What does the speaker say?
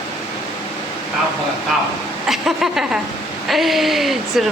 काप बघा, काप.